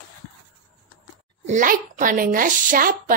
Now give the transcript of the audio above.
Like பண்ணுங்க, share.